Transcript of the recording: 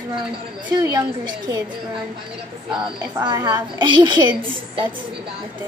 Room, two younger kids' room. If I have any kids, that's the thing.